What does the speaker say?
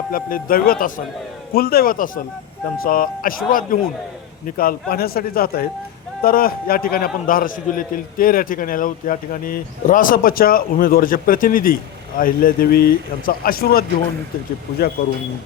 आपले आपले दैवत असेल, कुलदैवत असेल, त्यांचा आशीर्वाद घेऊन निकाल पाहण्यासाठी जात आहेत. तर या ठिकाणी आपण धाराशिव जिल्ह्यातील तेर या ठिकाणी आलो आहोत. या ठिकाणी रासपच्या उमेदवाराचे प्रतिनिधी अहिल्यादेवी यांचा आशीर्वाद घेऊन त्यांची पूजा करून.